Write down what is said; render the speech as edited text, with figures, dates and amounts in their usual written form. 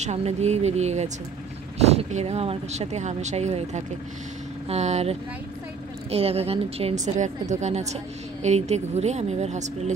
সামনে দিয়েই বেরিয়ে গেছে। এরকম আমার সাথে হামেশাই হয়ে থাকে। আর এই দেখো এখানে ট্রেন্ডসেরও একটা দোকান আছে। এদিক দিয়ে ঘুরে আমি এবার হসপিটালে।